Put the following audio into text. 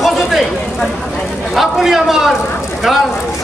সহজতে আপুনি আমাৰ গাৰ।